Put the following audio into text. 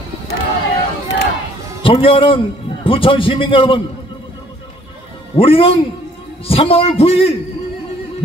존경하는 부천 시민 여러분, 우리는 3월 9일.